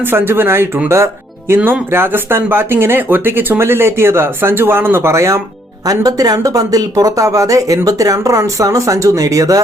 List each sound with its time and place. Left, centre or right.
0.1 s speech: right
1.5 s speech: right
5.8 s speech: right